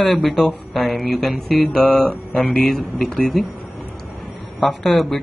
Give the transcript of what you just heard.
A bit of time, you can see the MB is decreasing. After a bit